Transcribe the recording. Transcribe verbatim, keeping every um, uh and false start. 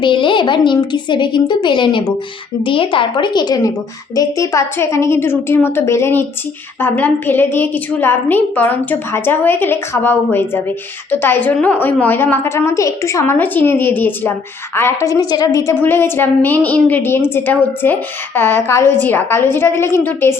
বেলে এবার নিমকি সেবে কিন্তু বেলে নেব, দিয়ে তারপরে কেটে নেব। দেখতেই পাচ্ছ এখানে কিন্তু রুটির মতো বেলে নিচ্ছি। ভাবলাম ফেলে দিয়ে কিছু লাভ নেই, বরঞ্চ ভাজা হয়ে গেলে খাওয়াও হয়ে যাবে। তো তাই জন্য ওই ময়দা মাখাটার মধ্যে একটু সামান্য চিনি দিয়ে দিয়েছিলাম। আর একটা জিনিস যেটা দিতে ভুলে গেছিলাম, মেন ইনগ্রেডিয়েন্ট যেটা হচ্ছে কালো জিরা। কালো জিরা দিলে কিন্তু টেস্ট।